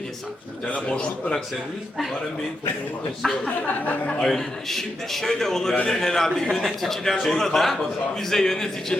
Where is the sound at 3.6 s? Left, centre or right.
Left.